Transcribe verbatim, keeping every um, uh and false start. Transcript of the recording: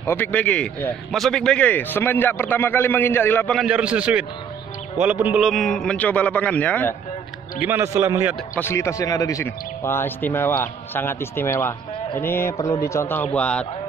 Opik B G. Ya. Mas Opik B G, semenjak pertama kali menginjak di lapangan Djarum Sirkuit, walaupun belum mencoba lapangannya, ya, gimana setelah melihat fasilitas yang ada di sini? Wah, istimewa, sangat istimewa. Ini perlu dicontoh buat